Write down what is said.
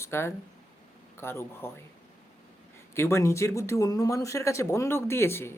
কারো ভয়, কেউ বা নিজের বুদ্ধি অন্য মানুষের কাছে বন্ধক দিয়েছে।